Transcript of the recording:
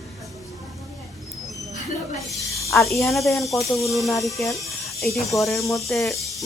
আর ইহানে দেখেন কতগুলো নারিকেল, এটি ঘরের মধ্যে।